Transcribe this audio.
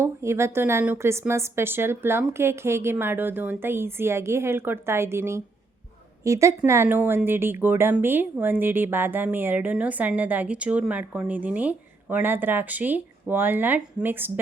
ಇವತ್ತು ನಾನು Christmas special plum cake ಹೇಗೆ ಮಾಡೋದು ಅಂತ ಈಸಿಯಾಗಿ ಹೇಳ್ಕೊಡ್ತಾ ಇದ್ದೀನಿ. ಇದಕ್ಕೆ ನಾನು ಒಂದಿಡಿ ಗೋಡಂಬಿ, ಒಂದಿಡಿ ಬಾದಾಮಿ ಎರಡನ್ನೂ ಸಣ್ಣದಾಗಿ ಚೂರು ಮಾಡ್ಕೊಂಡಿದ್ದೀನಿ. ಒಣ ದ್ರಾಕ್ಷಿ, ವಾಲ್ನಟ್, ಮಿಕ್ಸ್ಡ್.